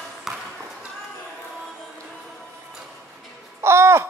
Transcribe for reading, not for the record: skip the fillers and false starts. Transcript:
Oh!